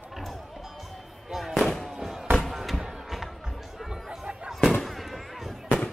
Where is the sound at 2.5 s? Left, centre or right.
Centre.